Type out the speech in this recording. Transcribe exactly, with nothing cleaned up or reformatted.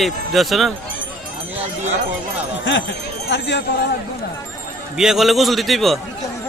যাচ্ছে না? আমি আর বিয়ে করবো না বাবা। আর বিয়ে করা লাগবে না। বিয়ে করলে গোসল দিতেই।